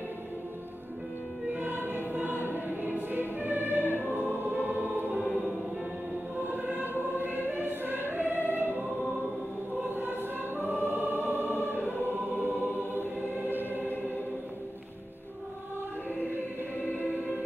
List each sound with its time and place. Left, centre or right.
1.6 s choir: right
3.1 s music: right
4.0 s choir: right
6.4 s choir: right
9.8 s choir: right
10.7 s music: right
11.2 s choir: right
12.4 s music: right
16.8 s choir: left